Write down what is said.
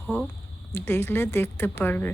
দেখলে দেখতে পারবে।